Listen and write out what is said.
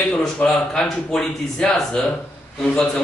Directorul școlar Canciu politizează învățământul.